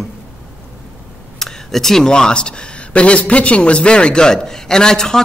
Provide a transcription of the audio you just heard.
The team lost, but his pitching was very good. And I talked